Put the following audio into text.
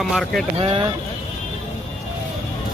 Market है।